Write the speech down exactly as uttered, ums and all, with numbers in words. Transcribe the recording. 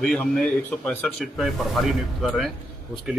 अभी हमने एक सौ पैंसठ सीट पर प्रभारी नियुक्त कर रहे हैं, उसके लिए।